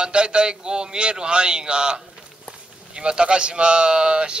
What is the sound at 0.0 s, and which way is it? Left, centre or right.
Speech, right.